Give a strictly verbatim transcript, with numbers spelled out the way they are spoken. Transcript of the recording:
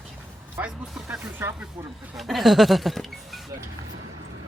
Давай з бустерка ключа прикурим хоча б.